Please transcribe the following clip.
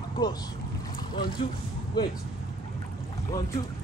Close. 1, 2, wait. 1, 2.